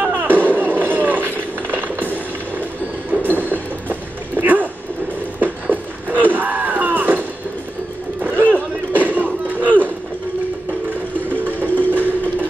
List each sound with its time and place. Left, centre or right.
0.0 s music: right
0.6 s a sound: right
8.2 s music: right
11.4 s music: right